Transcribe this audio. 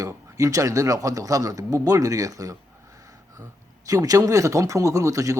일자리 늘리라고 한다고 사람들한테 뭘 늘리겠어요? 지금 정부에서 돈 푸는 거 그런 것도 지금.